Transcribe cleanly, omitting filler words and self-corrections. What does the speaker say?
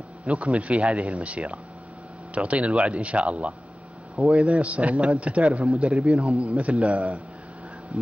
نكمل فيه هذه المسيرة، تعطينا الوعد إن شاء الله. هو إذا يسر الله، أنت تعرف المدربين هم مثل.